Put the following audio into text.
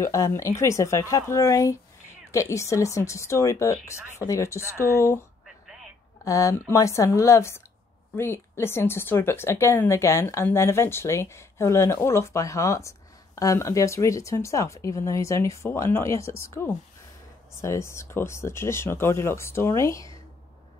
Increase their vocabulary, get used to listening to storybooks before they go to school. My son loves listening to storybooks again and again, and then eventually he'll learn it all off by heart and be able to read it to himself, even though he's only 4 and not yet at school. So this is, of course, the traditional Goldilocks story.